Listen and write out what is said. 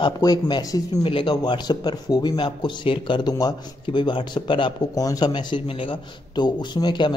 आपको एक मैसेज भी मिलेगा व्हाट्सएप पर, वो भी मैं आपको शेयर कर दूंगा कि भाई व्हाट्सएप पर आपको कौन सा मैसेज मिलेगा। तो उसमें क्या।